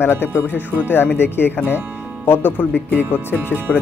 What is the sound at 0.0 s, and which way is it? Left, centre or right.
Speech, left.